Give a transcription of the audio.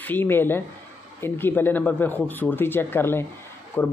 Female हैं। इनकी पहले नंबर पे खूबसूरती चेक कर लें।